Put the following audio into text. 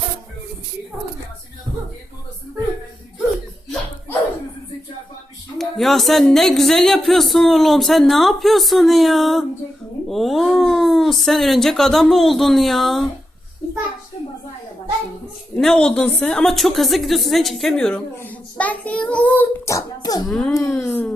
Ya sen ne güzel yapıyorsun oğlum. Sen ne yapıyorsun ya? Oo, sen örümcek adam mı oldun ya? Ne oldun sen? Ama çok hızlı gidiyorsun, seni çekemiyorum. Ben seni.